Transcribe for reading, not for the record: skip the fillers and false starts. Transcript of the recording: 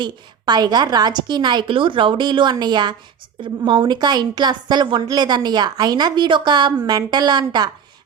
పైగా రాజకీయ నాయకులు రౌడీలు అన్నయ్య. మౌనిక ఇంట్లో అస్సలు ఉండలేదన్నయ్య. అయినా వీడొక మెంటల్ అంట.